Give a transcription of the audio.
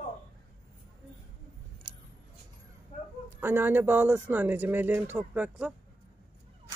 Anneanne bağlasın anneciğim. Ellerim topraklı.